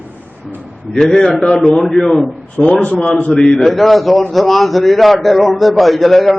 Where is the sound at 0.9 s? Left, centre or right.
Centre.